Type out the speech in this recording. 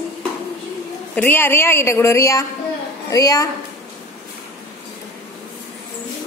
ரியா, ரியா கிட்ட கொடு. ரியா, ரியா.